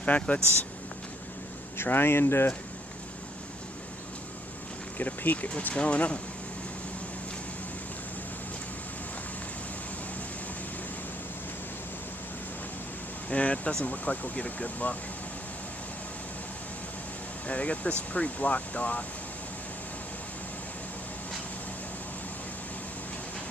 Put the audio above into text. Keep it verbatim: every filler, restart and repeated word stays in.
In fact, let's try and uh, get a peek at what's going on. Yeah, it doesn't look like we'll get a good look. Yeah, they got this pretty blocked off.